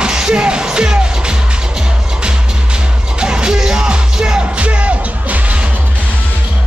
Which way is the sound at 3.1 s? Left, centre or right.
Right.